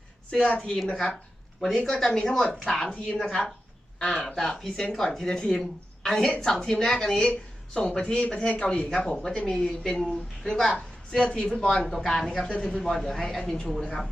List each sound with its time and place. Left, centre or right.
0.3 s a woman's voice: centre
12.5 s speech: centre